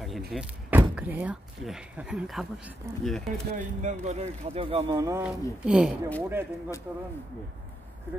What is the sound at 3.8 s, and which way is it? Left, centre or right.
Speech, right.